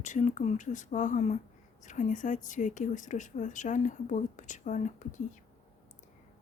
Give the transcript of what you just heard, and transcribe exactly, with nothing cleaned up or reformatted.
Відпочинком, розвагами, з організацією якихось розважальних або відпочивальних подій.